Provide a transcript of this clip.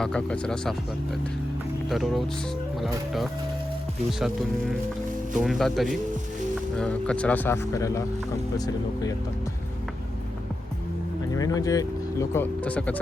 काका कचरा साफ करतात दररोज. मला वाटतं दिवसातून दोनदा तरी कचरा साफ करायला कंपल्सरी लोक येतात. आणि मेन म्हणजे लोक तसं कचरा.